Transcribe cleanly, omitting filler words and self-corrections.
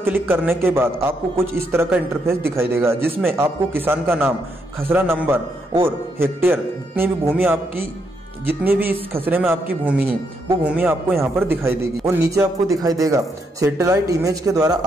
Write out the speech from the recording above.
Click करने के बाद आपको कुछ इस तरह का इंटरफेस दिखाई देगा, जिसमें आपको किसान का नाम, खसरा नंबर और हेक्टेयर, जितनी भी भूमि आपकी, जितनी भी इस खसरे में आपकी भूमि है वो भूमि आपको यहाँ पर दिखाई देगी। और नीचे आपको दिखाई देगा सैटेलाइट इमेज के द्वारा।